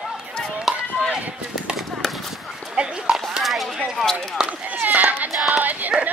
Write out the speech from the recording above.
You know, so it just. At least try, it's okay. Yeah, no, I didn't.